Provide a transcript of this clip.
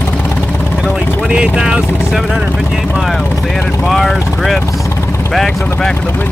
And only 28,758 miles. They added bars, grips, bags on the back of the windshield.